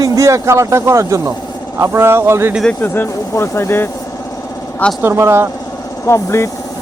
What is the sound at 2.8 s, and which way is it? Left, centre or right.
Speech, left.